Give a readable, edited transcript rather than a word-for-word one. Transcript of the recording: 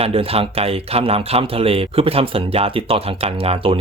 การเดินทางไกลข้ามน้ำข้ามทะเลเพื่อไปทำสัญญาติดต่อทางการงานตัว